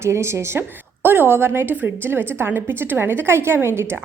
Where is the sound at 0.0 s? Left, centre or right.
Right.